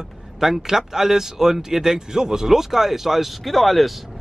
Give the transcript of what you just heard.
Dann klappt alles und ihr denkt, wieso, was ist los, Kai? Ist doch alles, geht doch alles.